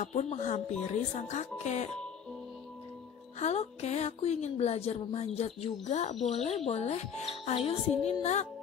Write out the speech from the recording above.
Pun menghampiri sang kakek. "Halo kek, aku ingin belajar memanjat juga. Boleh, boleh. Ayo sini nak."